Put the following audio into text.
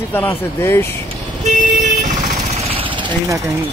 इसी तरह से देश कहीं ना कहीं।